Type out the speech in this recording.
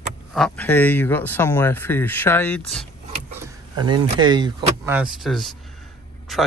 Up here you've got somewhere for your shades, and in here you've got Mazda's tray.